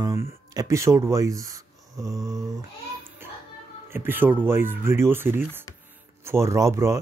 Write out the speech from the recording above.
Episode wise video series for Rob Roy.